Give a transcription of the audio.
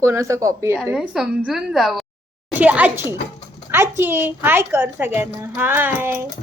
कोणाचा कॉपी येते? त्याने समजून जावं. आची आची, हाय कर सगळ्यांना, हाय.